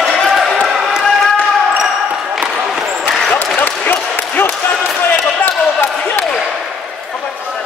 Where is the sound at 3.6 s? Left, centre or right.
Left.